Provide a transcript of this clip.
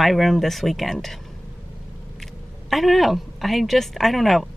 My room this weekend. I don't know. I don't know.